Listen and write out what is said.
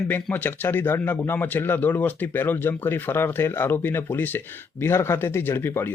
બેંકમાં ચકચારી ધાડના ગુનામાં છેલ્લા 1.5 વર્ષથી પેરોલ જમ્પ કરી ફરાર થયેલ આરોપીને પોલીસે બિહાર ખાતેથી ઝડપી પાડ્યો.